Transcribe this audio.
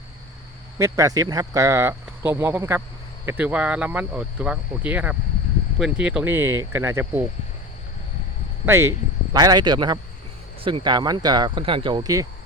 เมตร80นะครับก็ตัวหัวผมครับก็ถือว่าลำมันถือว่าโอเคครับ พื้นที่ตรงนี้ก็น่าจะปลูก ได้หลายๆเติมนะครับ ซึ่งตามันก็ค่อนข้างจะโอเค